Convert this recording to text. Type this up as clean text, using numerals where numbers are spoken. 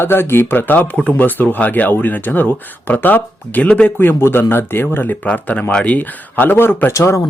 ಹಾಗಾಗಿ ಪ್ರತಾಪ್ ಕುಟುಂಬಸ್ಥರು ಹಾಗೆ ಊರಿನ ಜನರು ಪ್ರತಾಪ್ ಗೆಲ್ಲಬೇಕು ಎಂಬುದನ್ನ ದೇವರಲ್ಲಿ ಪ್ರಾರ್ಥನೆ ಮಾಡಿ ಹಲವಾರು ಪ್ರಚಾರವನ್ನು.